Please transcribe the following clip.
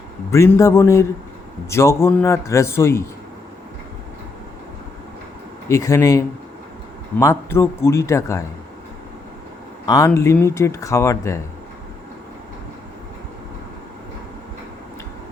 বৃন্দাবনের জগন্নাথ রসোই, এখানে মাত্র 20 টাকায় আনলিমিটেড খাবার দেয়।